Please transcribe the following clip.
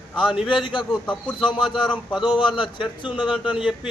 ఆ నివేదికకు తప్పుడు సమాచారం 10వ వాళ్ళ చర్చ ఉన్నదంటని చెప్పి.